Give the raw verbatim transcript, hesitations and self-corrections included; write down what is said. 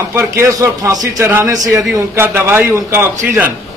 हम पर केस और फांसी चढ़ाने से यदि उनका दवाई, उनका ऑक्सीजन।